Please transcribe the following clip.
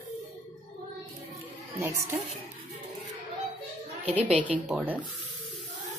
Next ఇది baking powder.